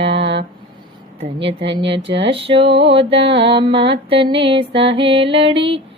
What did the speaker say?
ધન્ય ધન્ય જશોદા માતને સહેલડી.